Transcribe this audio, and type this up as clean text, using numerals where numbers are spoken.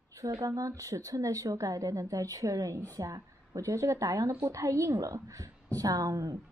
除了刚刚尺寸的修改，等等再确认一下。我觉得这个打样的布太硬了，想。